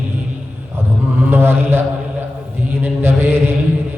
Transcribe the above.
അതൊന്നുമല്ല, ദീനിന്റെ പേരിൽ.